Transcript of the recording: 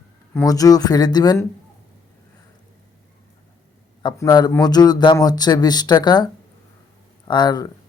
মজু ফিরে দিবেন। আপনার মজুর দাম হচ্ছে 20 টাকা। আর।